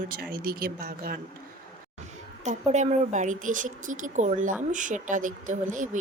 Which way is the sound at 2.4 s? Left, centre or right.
Right.